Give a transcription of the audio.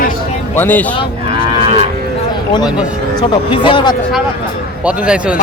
19। 19, ছোট ফ্রিজিয়ানের বাচ্চা, ষাঁড় বাচ্চা। কত চাইছে উনি?